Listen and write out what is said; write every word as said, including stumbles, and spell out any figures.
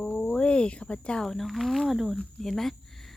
ยข้าพเจ้าเนาะดูเห็นไหม